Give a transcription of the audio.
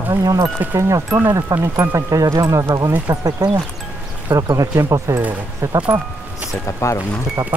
Hay unos pequeños túneles, también cuentan que ahí había unas lagunitas pequeñas, pero con el tiempo se taparon. Se taparon, ¿no? Se taparon.